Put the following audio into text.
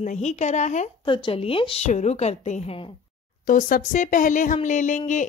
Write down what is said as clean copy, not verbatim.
नहीं करा है। तो चलिए शुरू करते हैं। तो सबसे पहले हम ले लेंगे